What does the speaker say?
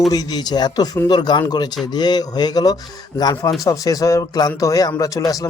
উড়িয়ে দিয়েছে, এত সুন্দর গান করেছে। দিয়ে হয়ে গেল গান ফান সব শেষ হয়ে ক্লান্ত হয়ে আমরা চলে আসলাম।